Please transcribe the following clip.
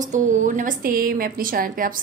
दोस्तों नमस्ते, मैं अपनी चैनल पे आप।